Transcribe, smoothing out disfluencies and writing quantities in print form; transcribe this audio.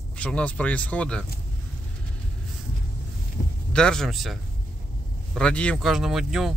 Що в нас происходит. Держимося. Радіємо кожному дню.